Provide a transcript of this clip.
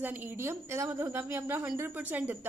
An idiom. ایہدا مطلب ہوندا وی اپنا 100% دتا۔